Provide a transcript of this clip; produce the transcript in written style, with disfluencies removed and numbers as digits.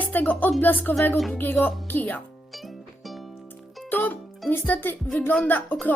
Tego odblaskowego długiego kija. To niestety wygląda okropnie.